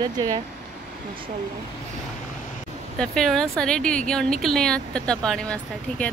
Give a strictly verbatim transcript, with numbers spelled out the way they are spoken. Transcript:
जगह है माशाअल्लाह। ते फिर हून अस रेडी होई गए, हून निकलने आं तत्ता पानी वास्ते, ठीक है।